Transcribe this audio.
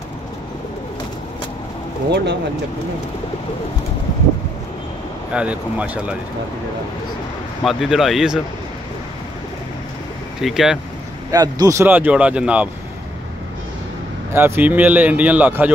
ہور نہ خالی لگی۔ اے دیکھو ماشاءاللہ جی۔ مادی دڑائی اس۔ ٹھیک ہے۔ اے دوسرا جوڑا جناب، اے فیمیل ہے، انڈین لاکھا۔